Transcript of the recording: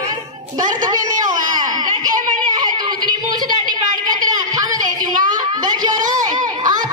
दर्द भी नहीं हुआ है। के बनिया है तू? तेरी मूछ दाढ़ी पाड़ के तेरे हाथा में दे दूंगा। देखियो रे, आप।